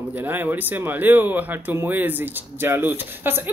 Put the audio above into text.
Pamoja naye walisema leo hatumwezi Jalut. Sasa.